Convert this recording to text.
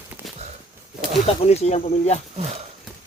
Ipakita ko ni sa iyang pamilya.